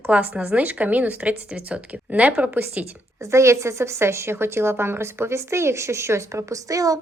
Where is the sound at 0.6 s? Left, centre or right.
Right.